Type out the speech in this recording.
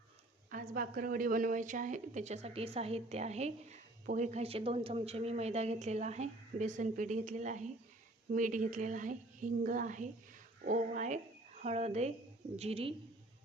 आज बाकरवडी बनवायची आहे, त्याच्यासाठी साहित्य आहे. पोहे खायचे 2 चमचे मी मैदा घेतलेला आहे, बेसन पीठ घेतलेलं आहे, मीठ घेतलेलं आहे, हिंग आहे, ओवा आहे, हळद आहे, जिरी.